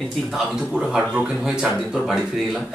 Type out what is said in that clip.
তা আমি তো পুরো হার্ট ব্রোকেন হয়ে 4 দিন পর বাড়ি ফিরে গেলাম।